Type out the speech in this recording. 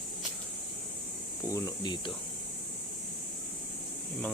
Puno dito. Yung mga